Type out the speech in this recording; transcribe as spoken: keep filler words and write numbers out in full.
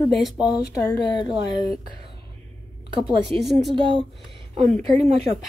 Baseball started like a couple of seasons ago. I'm pretty much a